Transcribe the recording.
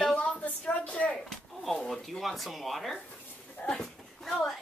Fell off the structure. Oh, do you want some water? No.